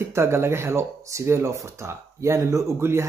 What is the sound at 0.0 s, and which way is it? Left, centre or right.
Speech, right.